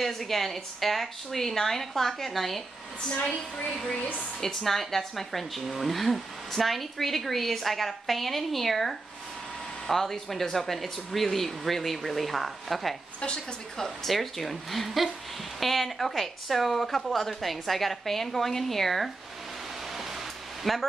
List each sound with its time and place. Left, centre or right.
0.0 s a woman's voice: centre
3.2 s a woman's voice: left
4.4 s a woman's voice: centre
10.7 s speech: centre
20.7 s speech: centre